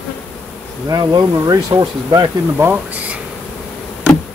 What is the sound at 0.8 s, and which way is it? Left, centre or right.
Speech, right.